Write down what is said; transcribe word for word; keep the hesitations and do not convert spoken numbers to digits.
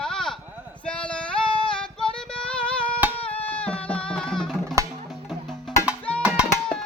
சேல கொடி மேல.